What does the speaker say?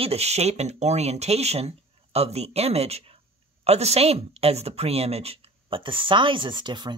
The shape and orientation of the image are the same as the preimage, but the size is different.